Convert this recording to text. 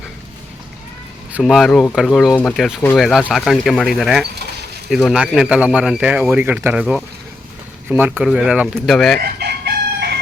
ಸುಮಾರು ಕರುಗಳು ಮತ್ತು ಹಸುಗಳು ಎಲ್ಲ ಸಾಕಾಣಿಕೆ ಮಾಡಿದ್ದಾರೆ. ಇದು ನಾಲ್ಕನೇ ತಲೆಮಾರಂತೆ ಹೋರಿ ಕಟ್ತಾ ಇರೋದು. ಸುಮಾರು ಕರುಗಳೆಲ್ಲ ಬಿದ್ದವೆ.